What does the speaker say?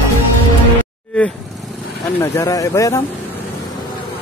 नजारा है भैया, थांब.